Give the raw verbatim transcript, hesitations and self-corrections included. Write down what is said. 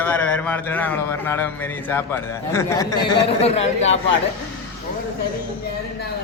வேறு வருமானத்தில் நாங்கள் ஒரு நாளும் மெனி சாப்பாடு தான். அந்த எல்லாரும் ஒரு நாள் சாப்பாடு. ஒவ்வொரு சரி. நாங்கள்.